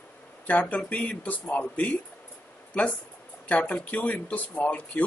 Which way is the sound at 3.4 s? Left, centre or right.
Centre.